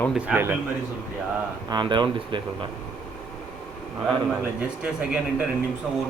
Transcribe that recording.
Round டிஸ்பிளேல. Apple மாதிரி சொல்றியா? அந்த ரவுண்ட் டிஸ்பிளே சொல்கிறேன். நல்லா இருக்கும். ஜஸ்ட் செகண்ட் 2 நிமிஷம்.